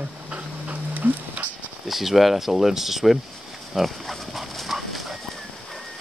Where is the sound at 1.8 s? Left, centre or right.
Centre.